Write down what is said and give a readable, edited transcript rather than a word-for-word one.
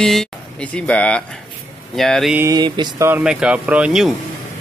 Misi Mbak, nyari piston Mega Pro New.